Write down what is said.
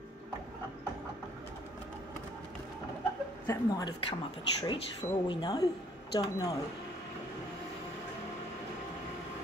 That might have come up a treat for all we know. Don't know.